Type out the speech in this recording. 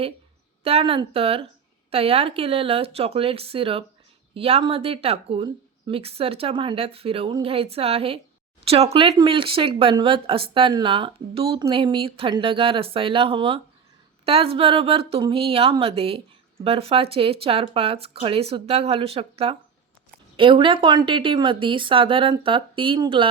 त्यानंतर तयार केलेलं चॉकलेट सिरप यामध्ये टाकून मिक्सरच्या भांड्यात फिरवून घ्यायचं आहे. चॉकलेट मिल्कशेक बनवत असताना दूध नेहमी थंडगार असायला हवं. त्याचबरोबर तुम्ही यामध्ये बर्फाचे 4-5 खळेसुद्धा घालू शकता. एवढ्या क्वांटिटीमध्ये साधारणतः 3 ग्लास.